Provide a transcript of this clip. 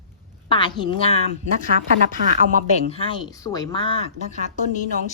ป่าหินงามนะคะพนภาเอามาแบ่งให้สวยมากนะคะ ต้นนี้น้อง